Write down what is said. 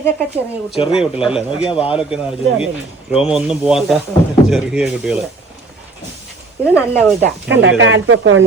ഇതൊക്കെ ചെറിയ കുട്ടികളല്ലേ? നോക്കി ആ വാലൊക്കെ ഒന്ന് കാണിച്ചു നോക്കി, രോമം ഒന്നും പോവാത്ത ചെറിയ കുട്ടികള്. ഇത് നല്ല ഇതാ കണ്ടോ, കാൽപ്പൊക്കം.